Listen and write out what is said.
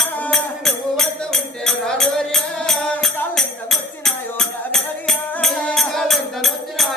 నువ్వు వద్ద ఉంటే రాజవర్యా. కాళ్ళెంత నొచ్చినాయో రాజవర్యా. నీ కాళ్ళెంత నొచ్చినాయో.